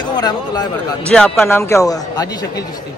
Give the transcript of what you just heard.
जी आपका नाम क्या होगा? हाजी शकील चिश्ती।